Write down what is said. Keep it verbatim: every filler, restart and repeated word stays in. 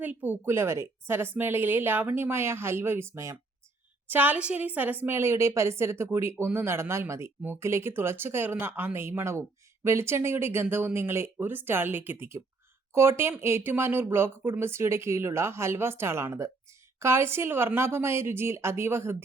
മുതൽ പൂക്കുല വരെ സരസ്മേളയിലെ ലാവണ്യമായ ഹൽവ വിസ്മയം. ചാലിശ്ശേരി സരസ്മേളയുടെ പരിസരത്ത് കൂടി ഒന്ന് നടന്നാൽ മതി, മൂക്കിലേക്ക് തുളച്ചു കയറുന്ന ആ നെയ്മണവും വെളിച്ചെണ്ണയുടെ ഗന്ധവും നിങ്ങളെ ഒരു സ്റ്റാളിലേക്ക് എത്തിക്കും. കോട്ടയം ഏറ്റുമാനൂർ ബ്ലോക്ക് കുടുംബശ്രീയുടെ കീഴിലുള്ള ഹൽവ സ്റ്റാളാണത്. കാഴ്ചയിൽ വർണ്ണാഭമായ, രുചിയിൽ അതീവ ഹൃദ്യ.